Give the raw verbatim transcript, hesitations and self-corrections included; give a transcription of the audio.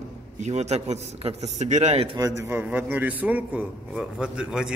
Его так вот как-то собирает в, в, в одну рисунку, в, в, в один.